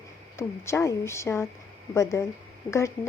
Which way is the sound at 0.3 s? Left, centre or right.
Centre.